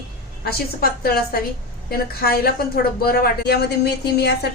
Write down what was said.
अशीच पातळ असावी, त्यानं खायला पण थोडं बरं वाटेल. यामध्ये मेथी मी यासाठी.